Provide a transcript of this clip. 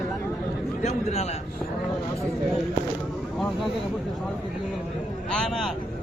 না।